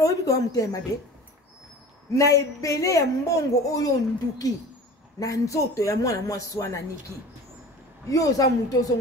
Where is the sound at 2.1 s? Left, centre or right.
Left.